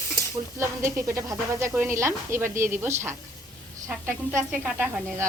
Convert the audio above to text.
হলুদ লবণ দিয়ে পেঁপেটা ভাজা ভাজা করে নিলাম। এবার দিয়ে দিব শাক। শাকটা কিন্তু আজকে কাটা হয়নি,